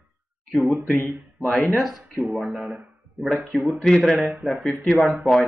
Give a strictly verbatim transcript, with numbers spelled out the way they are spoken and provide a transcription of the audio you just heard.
Q three minus Q one ആണ്. ഇവിടെ Q three എത്രയാണ്? Fifty one point.